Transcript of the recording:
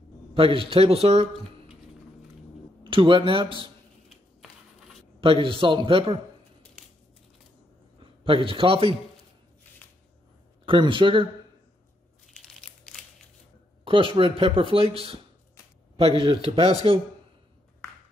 Package of table syrup, 2 wet naps, package of salt and pepper, package of coffee, cream and sugar, crushed red pepper flakes, package of Tabasco.